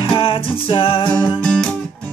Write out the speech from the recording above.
Hides inside.